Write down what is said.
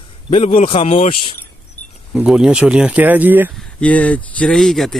बिल्कुल खामोश। गोलियां शोलियां क्या है जी ये? ये चिरई कहते।